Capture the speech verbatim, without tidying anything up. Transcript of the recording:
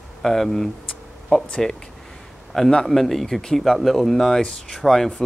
um, optic, and that meant that you could keep that little nice Triumph